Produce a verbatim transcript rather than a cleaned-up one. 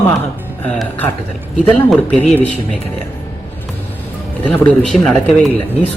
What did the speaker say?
அஹ், காட்டுதல், இதெல்லாம் ஒரு பெரிய விஷயமே கிடையாது. இதெல்லாம் அப்படி ஒரு விஷயம் நடக்கவே இல்லை. நீ.